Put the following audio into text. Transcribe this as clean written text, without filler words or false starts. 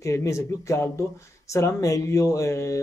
Che è il mese più caldo, sarà meglio.